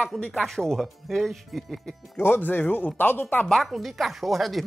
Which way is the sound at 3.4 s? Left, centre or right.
Centre.